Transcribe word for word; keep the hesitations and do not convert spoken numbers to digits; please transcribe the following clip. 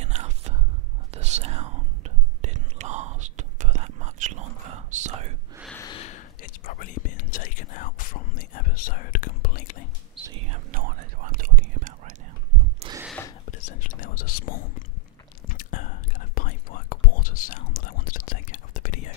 Enough, the sound didn't last for that much longer, so it's probably been taken out from the episode completely, so you have no idea what I'm talking about right now. But essentially there was a small uh, kind of pipework water sound that I wanted to take out of the video.